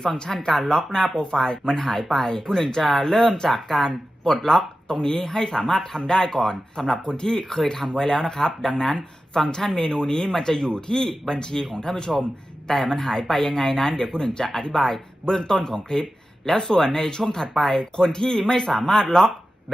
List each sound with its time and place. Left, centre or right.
0.0 s speech: centre